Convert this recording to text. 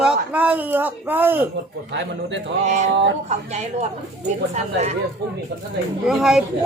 อยากได้ อยากได้ มนุษย์โปรดภัยมนุษย์ได้ทอด ผู้เข้าใจโลดมัน ผู้คนท่านใดเรียกผู้มีคนท่านใด ให้